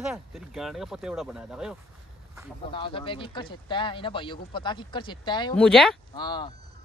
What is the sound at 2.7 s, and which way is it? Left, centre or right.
Speech, centre.